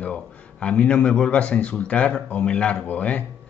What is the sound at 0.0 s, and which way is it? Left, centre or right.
Speech, left.